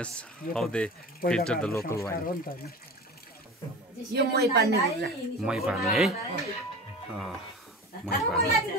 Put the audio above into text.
How they filter the local wine. यो मही पार्ने। मही पार्ने है, मही पार्ने।